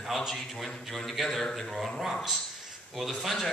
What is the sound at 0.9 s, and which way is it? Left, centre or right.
A man's voice, centre.